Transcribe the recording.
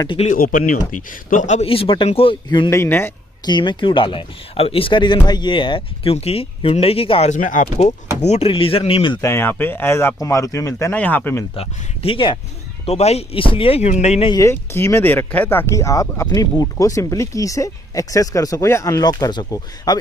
Automatically open नहीं होती। तो अब इस बटन को Hyundai ने की में क्यों डाला है? अब इसका रीज़न भाई ये है क्योंकि Hyundai की कार्स में आपको बूट रिलीजर नहीं मिलता है यहाँ पे, एज आपको मारुति में मिलता है ना यहाँ पे मिलता, ठीक है। तो भाई इसलिए Hyundai ने ये की में दे रखा है ताकि आप अपनी बूट को सिंपली की से एक्सेस कर सको या अनलॉक कर सको। अब